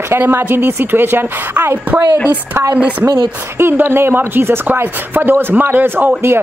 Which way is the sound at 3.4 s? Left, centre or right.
Right.